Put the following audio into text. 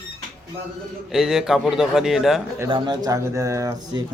এই যে কাপড় দোকানি, এটা আমরা চা খেতে আসছি।